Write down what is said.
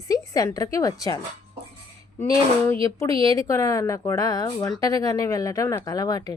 సెంటర్కి వచ్చాను. నేను ఎప్పుడు ఏది కొనాలన్నా కూడా ఒంటరిగానే వెళ్ళటం నాకు అలవాటు.